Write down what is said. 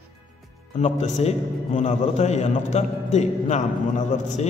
النقطة C مناظرتها هي النقطة D. نعم، مناظرة C.